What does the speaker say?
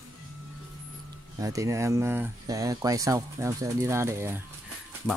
Đấy, tí nữa em sẽ quay sau, em sẽ đi ra để.